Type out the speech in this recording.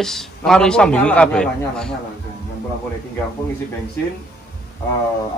Mari sambungi kabeh. Nyala, nyala, nyala langsung. Lampu-lampu tinggal gampang ngisi bensin.